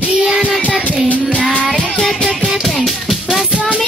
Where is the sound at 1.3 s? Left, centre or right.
Left.